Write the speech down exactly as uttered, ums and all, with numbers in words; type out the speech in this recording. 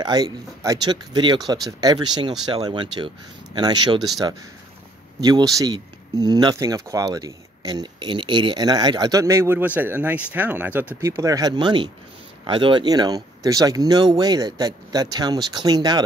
I, I took video clips of every single sale I went to, and I showed the stuff. You will see nothing of quality. And in eighty, and I, I thought Maywood was a, a nice town. I thought the people there had money. I thought, you know, there's like no way that that, that town was cleaned out.